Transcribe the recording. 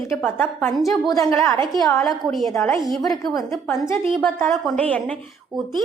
பார்த்தா பஞ்சபூதங்களை அடக்கி ஆளக்கூடியதால் இவருக்கு வந்து பஞ்ச தீபத்தால் கொண்டு எண்ணெய் ஊற்றி.